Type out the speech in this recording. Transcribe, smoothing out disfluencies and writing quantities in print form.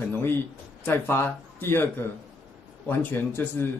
很容易再发第二个，完全就是。